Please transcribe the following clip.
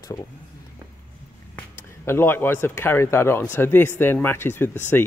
And likewise, they've carried that on. So this then matches with the seat.